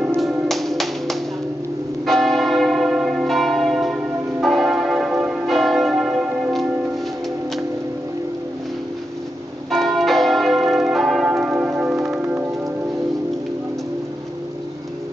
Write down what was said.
(no speech)